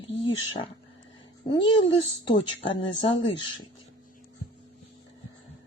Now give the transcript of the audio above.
Ліша, ні листочка не залишить.